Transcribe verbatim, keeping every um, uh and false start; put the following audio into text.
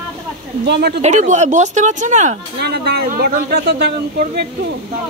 একটু বসতে পারছো না? না না, বটনটা তো ধারণ করবে একটু।